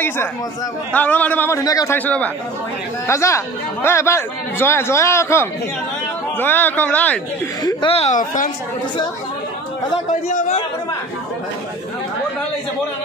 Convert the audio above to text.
লাগিছে? ৰ'বা ৰ'বা, মই ধুনীয়াকৈ উঠাইছোঁ, ৰ'বা। ৰাজা, এবাৰ জয় জয় অসম, জয় অসম, ৰাইট। ফেন্স উঠিছে। ৰাজা, কৈ দিয়া এবাৰ।